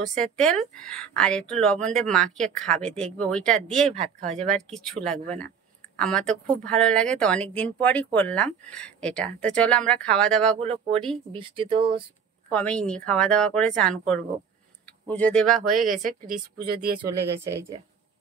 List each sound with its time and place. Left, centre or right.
0.2 s speech: centre
3.9 s speech: right
4.4 s speech: centre
10.6 s speech: right
12.4 s speech: centre
16.0 s a woman's voice: right